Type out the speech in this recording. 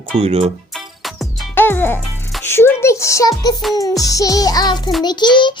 Kuyruğu. Evet. Şuradaki şapkasının şeyi altındaki.